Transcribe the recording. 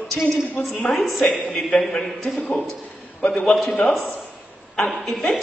Changing people's mindset can be very, very difficult. But they worked with us, and eventually.